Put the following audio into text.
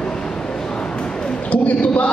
Kung ito ba